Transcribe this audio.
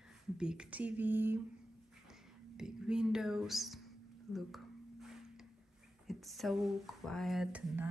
Big TV, big windows. Look, it's so quiet,